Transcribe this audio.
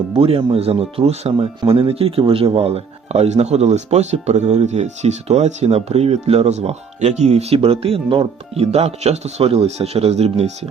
Бурями, землетрусами. Вони не тільки виживали, а й знаходили спосіб перетворити ці ситуації на привід для розваг. Як і всі брати, Норб і Дак часто сварилися через дрібниці.